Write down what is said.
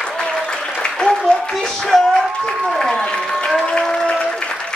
Uma t-shirt, mano! Ah.